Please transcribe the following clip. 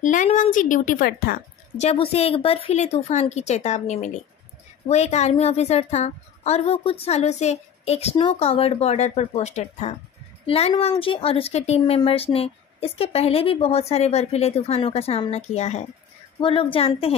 लैन वांगजी duty पर था जब उसे एक बर्फीले तूफान की चेतावनी मिली। वो एक आर्मी ऑफिसर था और वो कुछ सालों से एक snow covered border पर पोस्टेड था। लैन वांगजी और उसके टीम मेंबर्स ने इसके पहले भी बहुत सारे बर्फीले तूफानों का सामना किया है। वो लोग जानते हैं।